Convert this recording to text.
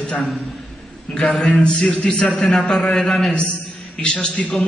Garren zirtizarten aparra edanez, isastiko.